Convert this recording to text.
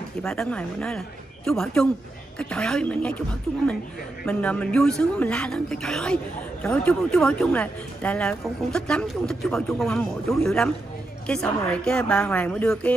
Thì ba Tấn Hoàng mới nói là chú Bảo Trung. Cái trời ơi, mình nghe chú Bảo Trung của mình vui sướng, mình la lên, cái trời ơi, trời ơi, chú Bảo Trung là con thích lắm, con thích chú Bảo Trung, con hâm mộ chú dữ lắm. Cái xong rồi cái ba Hoàng mới đưa cái.